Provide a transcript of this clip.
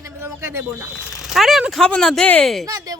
তোমাকে দেবো না। আরে আমি খাবো না, দে। না দেবো।